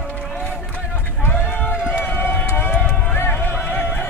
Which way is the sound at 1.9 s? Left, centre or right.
Left.